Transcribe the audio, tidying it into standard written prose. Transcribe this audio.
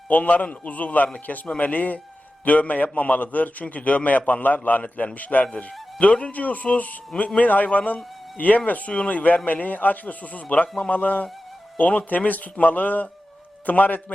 Onların uzuvlarını kesmemeli, dövme yapmamalıdır. Çünkü dövme yapanlar lanetlenmişlerdir. Dördüncü husus, mümin hayvanın yem ve suyunu vermeli, aç ve susuz bırakmamalı, onu temiz tutmalı, tımar etme.